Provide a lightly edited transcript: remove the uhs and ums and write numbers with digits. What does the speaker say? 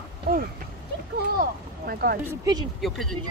Oh. Oh my God. There's a pigeon. Yo, pigeon.